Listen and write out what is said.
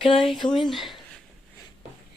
Can I come in?